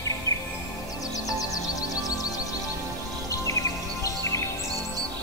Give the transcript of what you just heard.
(no speech)